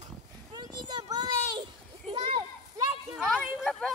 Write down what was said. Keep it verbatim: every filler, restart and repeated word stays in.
Spooky's a bully. No, let you. I'm a bully.